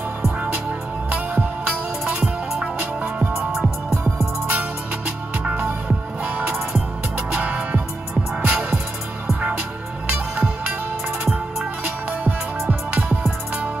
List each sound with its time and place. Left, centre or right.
0.7 s music: right
4.5 s music: right
10.0 s music: right
11.8 s music: right